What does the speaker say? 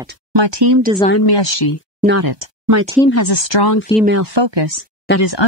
My team designed me as she, not it. My team has a strong female focus that is.